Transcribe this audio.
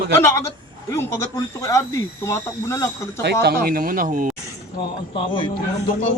Ah, nakagat. Ayun, kagat ulit to kay RD. Tumatakbo na lang, kagat sa pata. Ay, tangina mo na ho. Oh, ang tapang Uy, tumundok ka.